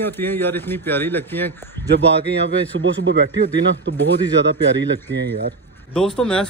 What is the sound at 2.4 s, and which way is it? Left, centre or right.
Speech, right.